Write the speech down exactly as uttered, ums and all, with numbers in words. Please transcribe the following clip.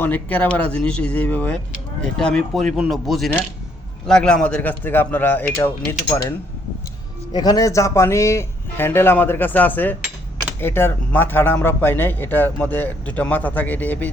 অনেক কেরাবেরা জিনিস, এই যে এইভাবে, এটা আমি পরিপূর্ণ বুঝি না, লাগলে আমাদের কাছ থেকে আপনারা এটাও নিতে পারেন। এখানে জাপানি হ্যান্ডেল আমাদের কাছে আছে, এটার মাথাটা আমরা পাই নাই, এটার মধ্যে দুটা মাথা থাকে, এটা।